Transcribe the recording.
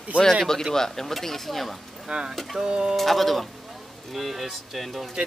Boleh nanti bagi dua. Yang penting isinya, Bang. Nah, itu apa tuh, Bang? Ini es cendol.